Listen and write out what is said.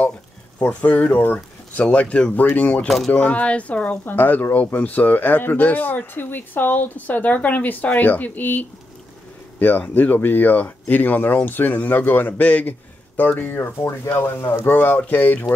For food or selective breeding, which I'm doing. Eyes are open. Eyes are open. So after this, they are 2 weeks old, so they're going to be starting to eat. Yeah, these will be eating on their own soon, and then they'll go in a big 30 or 40 gallon grow out cage where